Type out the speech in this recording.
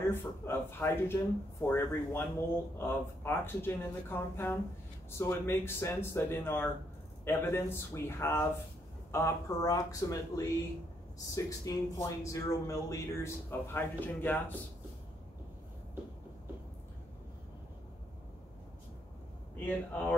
For of hydrogen for every 1 mole of oxygen in the compound. So it makes sense that in our evidence we have approximately 16.0 milliliters of hydrogen gas. In our